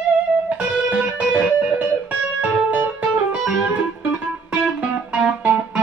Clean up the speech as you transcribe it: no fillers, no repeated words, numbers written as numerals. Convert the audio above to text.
(no speech)